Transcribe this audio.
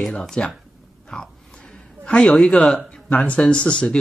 了，这样。好，还有一个男生46。